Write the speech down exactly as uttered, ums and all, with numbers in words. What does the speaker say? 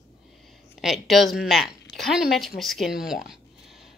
And it does match, kind of match my skin more.